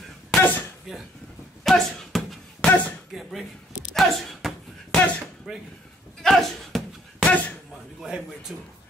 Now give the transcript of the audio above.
S. Again. S. S. Again, break it. S. S. Break it. S. S. Come on, we go heavyweight too.